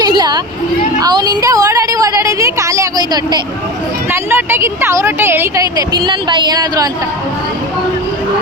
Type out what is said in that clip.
ಇಲ್ಲ, ಅವನ ಹಿಂದೆ ಓಡಾಡಿ ಓಡಾಡಿದ್ವಿ, ಖಾಲಿ ಆಗೋಯ್ತು ಹೊಟ್ಟೆ. ನನ್ನ ಹೊಟ್ಟೆಗಿಂತ ಅವ್ರ ಹೊಟ್ಟೆ ಎಳಿತೈತೆ, ತಿನ್ನನ್ ಬಾಯ್ ಏನಾದ್ರು ಅಂತ.